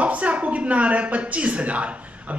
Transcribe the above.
से आपको कितना आ रहा है, 25,000। अब।